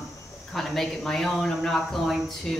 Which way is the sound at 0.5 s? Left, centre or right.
Centre.